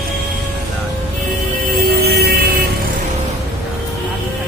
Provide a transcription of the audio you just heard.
(no speech)